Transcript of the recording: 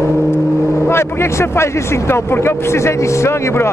Mas por que que você faz isso então? Porque eu precisei de sangue, brother.